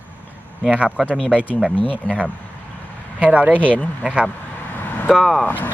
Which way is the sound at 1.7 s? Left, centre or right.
Left.